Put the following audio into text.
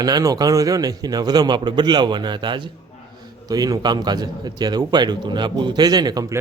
નાનો ઘાણો રહ્યો ને, એના વ્રમ આપણે બદલાવવાના હતા આજ, તો એનું કામકાજ અત્યારે ઉપાડ્યું હતું ને આ પૂરું થઈ જાય ને કમ્પ્લીટ.